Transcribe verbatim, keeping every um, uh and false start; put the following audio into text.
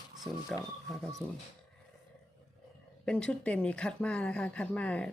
ศูนย์เก้าห้าเก้าศูนย์ เป็นชุดเต็มนี้คัดมานะคะ คัดมา